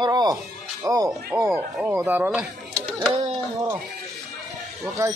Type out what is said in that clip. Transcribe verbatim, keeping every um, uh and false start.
Ro o o o da ro le e ngoro. Lo kai.